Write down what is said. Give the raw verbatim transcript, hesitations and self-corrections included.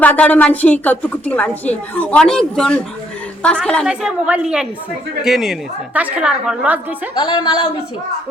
বাজারে মানসি, কত মানসি, অনেকজন তাস খেলা নিছে। মোবাইল নিয়ে নিছে। কে নিয়ে নিয়েছে? তাস খেলার ঘর লজ গেছে, গলার মালাও নিছে।